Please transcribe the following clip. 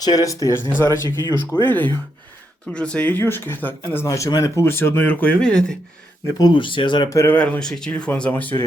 Через тиждень. Зараз тільки юшку виляю. Тут же це є юшки. Так, я не знаю, чи в мене вийде одною рукою виляти. Не вийде. Я зараз переверну, ще й телефон замастюрю.